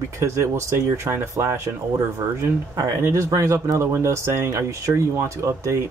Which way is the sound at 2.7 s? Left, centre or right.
Right.